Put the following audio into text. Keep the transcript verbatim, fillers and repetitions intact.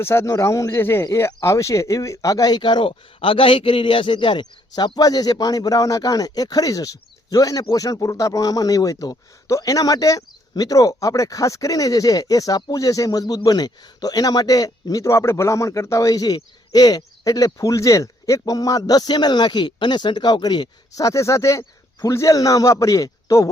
વરસાદનો રાઉન્ડ જે છે એ આવશે એવી આગાહીકારો આગાહી કરી રહ્યા છે, ત્યારે સાપવા જે છે પાણી ભરાવાના કારણે એ ખરી જશે, જો એને પોષણ પૂરતા પ્રમાણમાં નહીં હોય તો. તો એના માટે મિત્રો, આપણે ખાસ કરીને જે છે એ સાપુ જે છે એ મજબૂત બને તો એના માટે મિત્રો, આપણે ભલામણ કરતા હોઈએ છીએ એ એટલે ફૂલજેલ એક પંપમાં દસ એમએલ નાખી અને છંટકાવ કરીએ. સાથે સાથે ફૂલજેલ ના વાપરીએ તો.